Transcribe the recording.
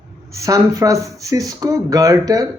San Francisco garter.